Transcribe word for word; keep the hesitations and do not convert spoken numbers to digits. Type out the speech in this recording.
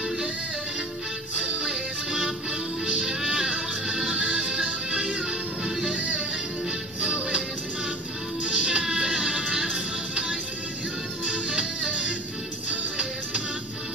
Yeah. Where's my moonshine? I spend my last dime for you, yeah. Where's my moonshine? Man, I feel so nice with you, yeah. Where's my